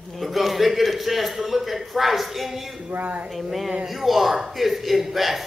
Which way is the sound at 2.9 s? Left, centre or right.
Right.